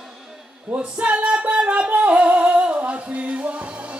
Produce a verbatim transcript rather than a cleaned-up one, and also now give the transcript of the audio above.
Kò sálágbára mọ́ o, àfi ìwọ.